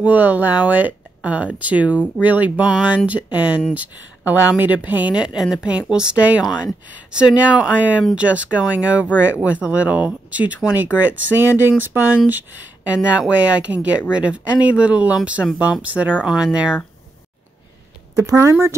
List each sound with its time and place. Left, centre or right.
0.0 s speech: right
5.1 s speech: centre
16.3 s speech: centre
18.2 s speech: right